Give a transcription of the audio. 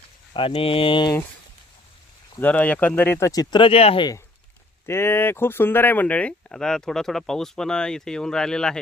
आणि जर एकंदरीत चित्र जे आहे ते खूप सुंदर आहे मंडळी. आता थोडा थोडा पाऊस पण इथे येऊन राहिलेला आहे.